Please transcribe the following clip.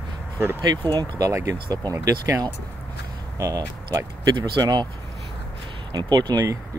Prefer to pay for them because I like getting stuff on a discount, like 50% off. Unfortunately,